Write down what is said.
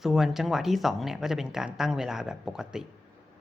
ส่วนจังหวะที่2เนี่ยก็จะเป็นการตั้งเวลาแบบปกติ